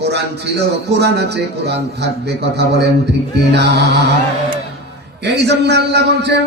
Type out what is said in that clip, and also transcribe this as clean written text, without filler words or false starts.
কোরআন ছিল, কোরআন আছে, কোরআন থাকবে। কথা বলেন ঠিক কিনা? এই জন্য আল্লাহ বলছেন।